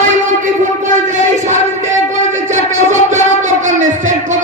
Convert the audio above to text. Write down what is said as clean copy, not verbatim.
মন্ত্রী ফোন করেছে, এই সার্ভিস করেছে, চারটে, ওসব জানার দরকার নেই। স্টেট।